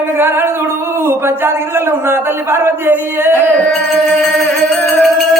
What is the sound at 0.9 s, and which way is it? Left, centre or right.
Speech, right.